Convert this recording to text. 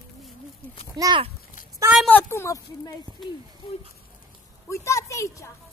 Na, stai mă, tu mă filmezi. Uitați aici.